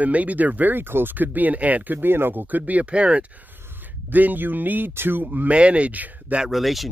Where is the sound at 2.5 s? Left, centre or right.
Right.